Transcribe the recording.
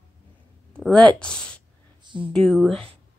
Let's do.